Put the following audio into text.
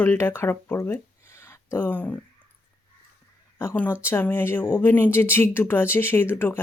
শরীরটা খারাপ করবে। তো এখন হচ্ছে আমি ওই যে ওভেনের যে ঝিক দুটো আছে সেই দুটোকে।